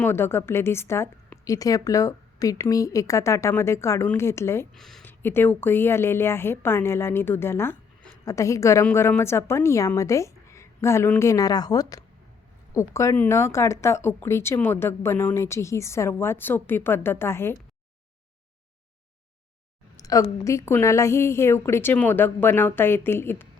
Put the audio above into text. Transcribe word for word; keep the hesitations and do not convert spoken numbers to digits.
मोदक आपले दिसतात. इथे आपलं पीठ मी एका ताटामध्ये काढून घेतलं आहे. इथे उकळी आलेली आहे पाण्याला आणि दुधाला. आता ही गरम गरमच आपण यामध्ये घालून घेणार आहोत. उकड न काढता उकडीचे मोदक बनवण्याची ही सर्वात सोपी पद्धत आहे. अगदी कुणालाही हे उकडीचे मोदक बनवता येतील.